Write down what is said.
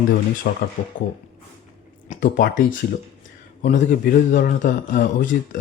সন্দেহ নেই, সরকার পক্ষ তো পার্টিই ছিল। অন্যদিকে বিরোধী দলনেতা অভিজিৎ।